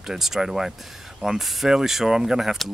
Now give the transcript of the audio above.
Dead straight away. I'm fairly sure I'm going to have to